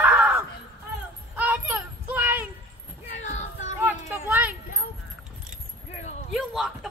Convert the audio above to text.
Off the plank! Walk the plank! You walk the